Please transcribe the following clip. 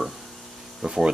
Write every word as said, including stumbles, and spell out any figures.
Before.